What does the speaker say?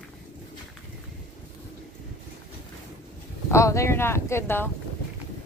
Oh, they're not good though.